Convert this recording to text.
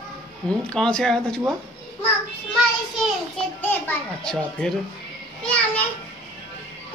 कहाँ से आया था चूहा? अच्छा, फिर? फिर हमने।